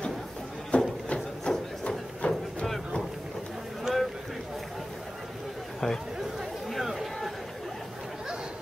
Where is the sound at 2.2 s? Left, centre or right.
Left.